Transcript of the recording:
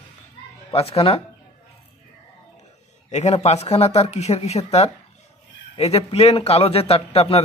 পাঁচখানা। এখানে পাঁচখানা তার কিসের কিসের তার? এই যে প্লেন কালো যে তারটা আপনারা